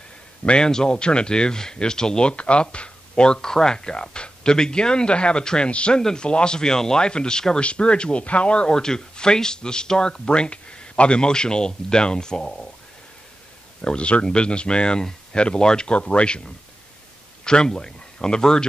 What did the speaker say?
Man's alternative is to look up or crack up, to begin to have a transcendent philosophy on life and discover spiritual power, or to face the stark brink of emotional downfall. There was a certain businessman, head of a large corporation, trembling on the verge